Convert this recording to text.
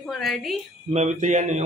Ready? मैं भी तैयार नहीं हूँ।